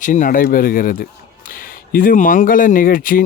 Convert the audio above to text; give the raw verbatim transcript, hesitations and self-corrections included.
நடைபெறுகிறது. இது மங்கள நிகழ்ச்சி.